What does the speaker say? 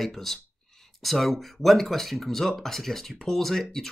Papers. So when the question comes up, I suggest you pause it, you